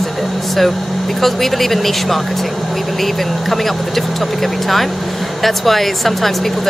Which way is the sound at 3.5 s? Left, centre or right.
Centre.